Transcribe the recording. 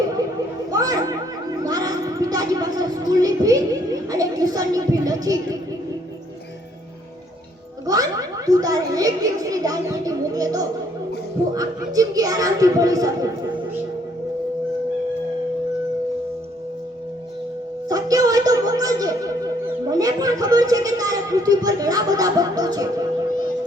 પણ મારા પિતાજી પાસે સ્કૂલની ફી અને ટ્યુશનની ફી નથી. ભગવાન, તું તારે એક દિવસની દાનપેટી મોકલે તો હું આખી જિંદગી આરામથી ભણી શકું. શક્ય હોય તો મોકલજે. મને પણ ખબર છે કે તારે પૃથ્વી પર ઘણા બધા ભક્તો છે.